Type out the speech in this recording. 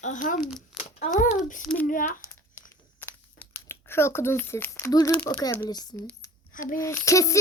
Aha. Aha, bismillah. Şu okudun siz. Durdurup okuyabilirsiniz. Kesin.